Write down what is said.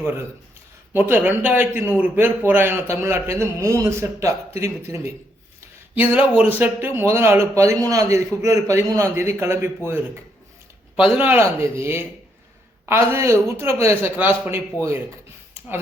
வர்றது. மொத்தம் 2100 பேர் போகிறாங்க தமிழ்நாட்டிலேருந்து 3 செட்டாக திரும்பி திரும்பி. இதில் ஒரு செட்டு முத நாள் 13ஆம் தேதி, பிப்ரவரி 13ஆம் தேதி கிளம்பி போயிருக்கு. 14ஆம் தேதி அது உத்தரப்பிரதேச கிராஸ் பண்ணி போயிருக்கு.